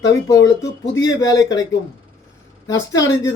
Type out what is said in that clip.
தவிப்பவர்களுக்கு புதிய வேலை கிடைக்கும். நஷ்டம் அடைஞ்சது.